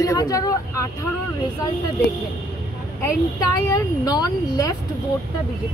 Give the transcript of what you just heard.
2018-র রেজাল্টটা দেখবেন, এন্টায়ার নন লেফট ভোটটা বিজেপি।